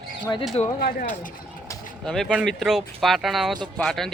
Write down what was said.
તમે પણ મિત્રો પાટણ આવો તો પાટણ.